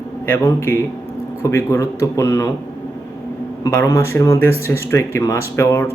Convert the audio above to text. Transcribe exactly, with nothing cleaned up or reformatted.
এবং কি খুবই গুরুত্বপূর্ণ বারো মাসের মধ্যে শ্রেষ্ঠ একটি মাস পাওয়ার।